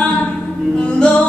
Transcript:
Alone.